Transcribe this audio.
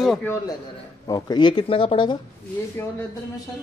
ये pure leather है। Okay, ये कितने का पड़ेगा? ये प्योर लेदर में सर।